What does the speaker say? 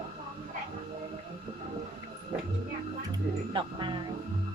ดอกไม้